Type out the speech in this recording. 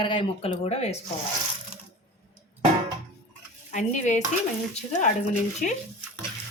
కాకరకాయ ముక్కలు కూడా వేసుకోవాలి. అన్నీ వేసి మంచిగా అడుగు నుంచి.